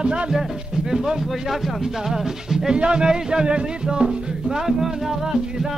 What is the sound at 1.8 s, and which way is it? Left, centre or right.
Music, centre.